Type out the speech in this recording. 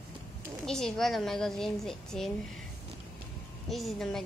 This is where the magazine fits in. This is the